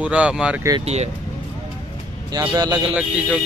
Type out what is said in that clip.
पूरा मार्केट ही है। यहाँ पे अलग अलग चीज़ों।